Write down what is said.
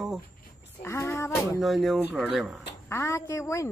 Ah, vaya. No hay ningún problema. Ah, qué bueno.